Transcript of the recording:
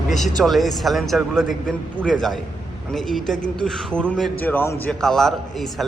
বেশি চলে, এই স্যালেন্সারগুলো দেখবেন পুড়ে যায়। মানে এইটা কিন্তু শোরুমের যে রং, যে কালার, এই।